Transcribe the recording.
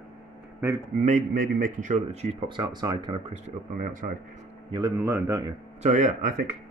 Maybe making sure that the cheese pops out the side, kind of crisps it up on the outside. You live and learn, don't you? So yeah, I think